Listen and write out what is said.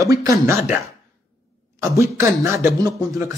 Abo i ka nada. Abo i ka nada, bu na kontinua ka